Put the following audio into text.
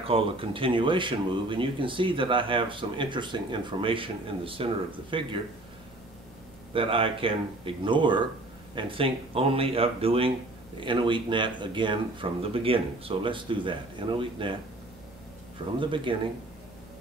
Call the continuation move, and you can see that I have some interesting information in the center of the figure that I can ignore and think only of doing the Inuit Nat again from the beginning. So let's do that. Inuit Nat from the beginning.